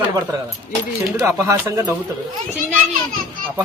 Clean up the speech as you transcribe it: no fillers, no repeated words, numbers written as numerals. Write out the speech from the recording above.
కనబడతారు కదా. చంద్రుడు అపహాసంగా నవ్వుతాడు. చిన్నవి.